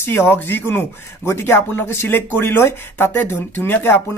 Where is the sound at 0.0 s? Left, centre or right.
Left.